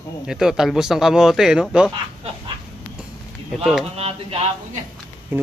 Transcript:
Ito, talbos ng kamote, no? To. Ito. Natin kahapon niya.